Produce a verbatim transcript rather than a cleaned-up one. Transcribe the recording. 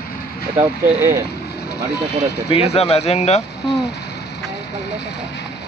এটা হচ্ছে এ বাড়িতে করেছে। বিরজা ম্যাজেন্ডা। হুম।